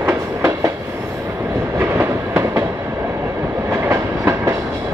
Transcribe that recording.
(no speech)